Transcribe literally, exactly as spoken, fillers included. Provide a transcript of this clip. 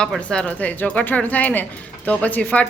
પાપડ સારો થાય. જો કઠણ થાય ને તો પછી ફાટ.